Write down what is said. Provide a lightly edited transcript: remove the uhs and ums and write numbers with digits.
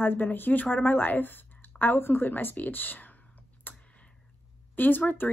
Has been a huge part of my life. I will conclude my speech. These were three.